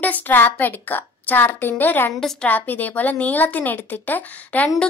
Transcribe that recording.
Strap എടുക്കുക. ചാർട്ടിന്റെ രണ്ട് സ്ട്രാപ്പ് ഇതേപോലെ നീളത്തിനെടുത്തിട്ട് രണ്ട്